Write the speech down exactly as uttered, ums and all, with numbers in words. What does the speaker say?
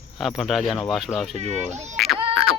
આ પણ રાજાનો વાસડો આવશે, જુઓ હવે.